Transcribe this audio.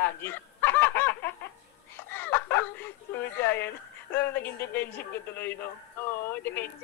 Pucha, yan. Pero naging defensive ka tuloy, no? Oo, defensive.